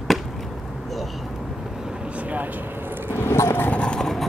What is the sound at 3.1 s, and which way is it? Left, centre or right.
Vehicle, left.